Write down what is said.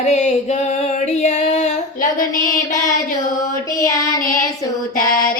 ઘડિયા. લગ્ને બાજોટિયાને સુતારે.